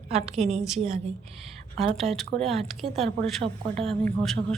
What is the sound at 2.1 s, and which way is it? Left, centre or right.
A woman's voice, centre.